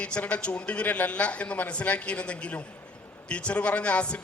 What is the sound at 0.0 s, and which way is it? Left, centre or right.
A man's voice, left.